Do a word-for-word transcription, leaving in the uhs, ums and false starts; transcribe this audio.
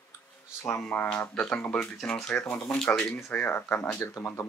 Selamat datang kembali di channel saya teman-teman. Kali ini saya akan ajak teman-teman.